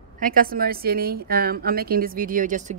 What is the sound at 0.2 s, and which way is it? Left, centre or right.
A woman's voice, right.